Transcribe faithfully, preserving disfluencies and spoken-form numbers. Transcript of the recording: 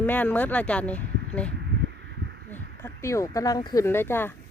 แม่นเมิดละจ้ะนี่นี่ นี่ผักติ้วกำลังขึ้นเลยจ้ะ